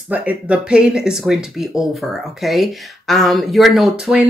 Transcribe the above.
But the pain is going to be over, okay? You're no twin.